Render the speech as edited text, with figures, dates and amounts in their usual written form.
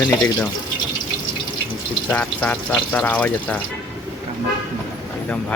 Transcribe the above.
एकदम नुसती चार चार चार चार आवाज येता एकदम.